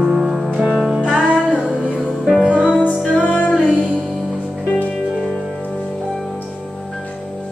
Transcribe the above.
I love you constantly.